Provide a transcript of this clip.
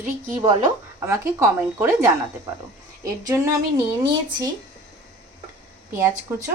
কি বলো আমাকে কমেন্ট করে জানাতে পারো। এর জন্য আমি নিয়ে নিয়েছি পেঁয়াজ কুচো।